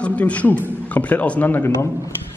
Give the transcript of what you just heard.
Das mit dem Schuh komplett auseinandergenommen.